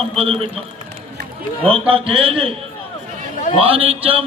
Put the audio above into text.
మొదలుపెట్టాం. 1 కేజీ వాణిజ్యం.